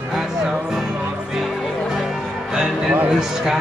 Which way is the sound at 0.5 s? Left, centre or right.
Centre.